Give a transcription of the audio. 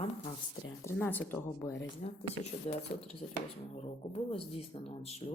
Австрія. 13 березня 1938 року було здійснено аншлюс.